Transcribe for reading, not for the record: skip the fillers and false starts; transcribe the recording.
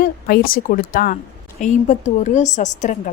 பயிற்சி கொடுத்தான். 51 சஸ்திரங்கள்.